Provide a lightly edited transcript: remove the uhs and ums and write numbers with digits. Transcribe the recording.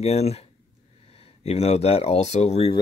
Again, even though that also re.